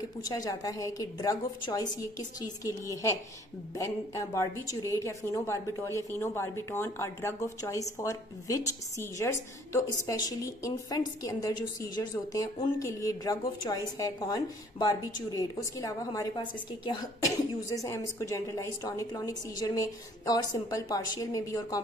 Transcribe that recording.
पूछा जाता है कि drug of choice ये किस चीज़ के लिए है, बार्बिट्यूरेट या फिनोबार्बिटोल या phenobarbitone are drug of choice for which seizures. तो स्पेशली इन्फेंट्स के अंदर जो सीजर्स होते हैं उनके लिए drug of choice है कौन, बार्बिट्यूरेट। उसके अलावा हमारे पास इसके क्या यूजेस हैं, हम इसको generalise tonic clonic scissor में और सिंपल पार्शियल में भी और।